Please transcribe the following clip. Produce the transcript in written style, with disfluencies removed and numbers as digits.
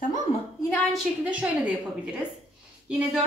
Tamam mı? Yine aynı şekilde şöyle de yapabiliriz. Yine 4